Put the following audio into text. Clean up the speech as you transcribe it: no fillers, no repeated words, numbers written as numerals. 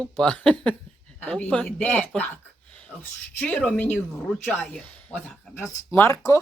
Опа. А він іде так, щиро мені вручає. Отак. Раз. Марко.